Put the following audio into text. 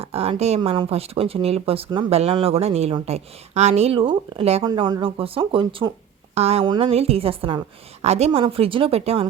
అంటే మనం ఫస్ట్ కొంచెం నీళ్ళు పోసుకున్నాం, బెల్లంలో కూడా నీళ్ళు ఉంటాయి. ఆ నీళ్ళు లేకుండా ఉండడం కోసం కొంచెం ఉన్న నీళ్ళు తీసేస్తున్నాను. అదే మనం ఫ్రిడ్జ్లో పెట్టామనుకో.